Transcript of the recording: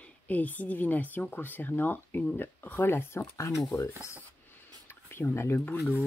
Et ici, divination concernant une relation amoureuse. Puis on a le boulot.